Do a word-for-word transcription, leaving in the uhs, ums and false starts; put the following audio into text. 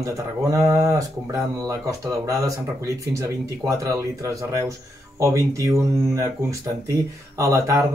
De Tarragona, escombrant la Costa Daurada, s'han recollit fins a vint-i-quatre litres a Reus o vint-i-un a Constantí. A la tarda.